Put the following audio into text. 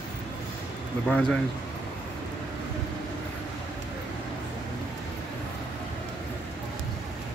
LeBron James.